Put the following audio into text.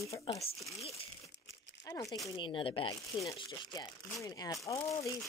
For us to eat. I don't think we need another bag of peanuts just yet. We're going to add all these.